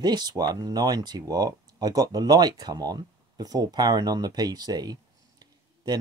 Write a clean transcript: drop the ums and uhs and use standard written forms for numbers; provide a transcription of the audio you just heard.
This one, 90 watt, I got the light come on before powering on the PC. Then